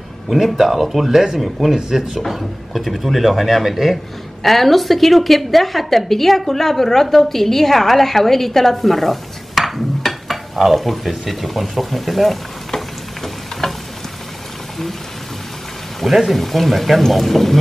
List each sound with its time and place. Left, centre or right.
0.3 s a woman's voice: centre
1.8 s speech: centre
2.1 s a woman's voice: centre
4.4 s a woman's voice: centre
12.7 s a sound: centre
16.3 s a woman's voice: centre